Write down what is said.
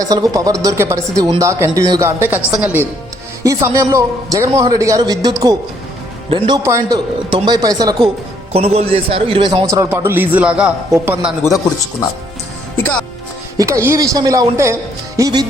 పైసలకు పవర్ దొరికే పరిస్థితి ఉందా కంటిన్యూగా అంటే ఖచ్చితంగా లేదు. ఈ సమయంలో జగన్మోహన్ రెడ్డి గారు విద్యుత్కు 2.90 పైసలకు కొనుగోలు చేశారు. 20 సంవత్సరాల పాటు లీజులాగా ఒప్పందాన్ని కూడా కుదుర్చుకున్నారు. ఇక ఈ విషయం ఇలా ఉంటే ఈ